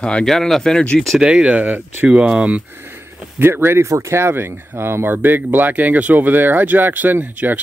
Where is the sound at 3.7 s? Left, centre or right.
Right.